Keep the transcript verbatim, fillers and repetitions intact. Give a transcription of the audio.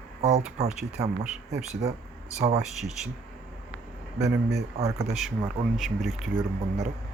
altı parça item var. Hepsi de savaşçı için. Benim bir arkadaşım var. Onun için biriktiriyorum bunları.